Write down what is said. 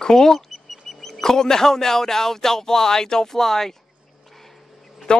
Cool? Cool, no, no, no, don't fly, don't fly. Don't.